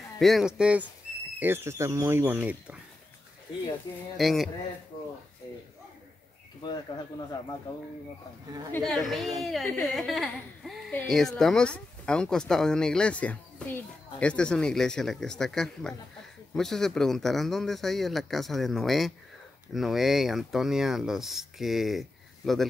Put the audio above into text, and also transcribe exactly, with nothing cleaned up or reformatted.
Miren ustedes, este está muy bonito. Sí, aquí en fresco. Eh, aquí puede descansar con unas hamacas, uno tranquilo. Dormir. Y estamos a un costado de una iglesia. Sí. Esta es una iglesia la que está acá. Bueno, muchos se preguntarán dónde es ahí. Es la casa de Noé. Noé y Antonia, los que, los del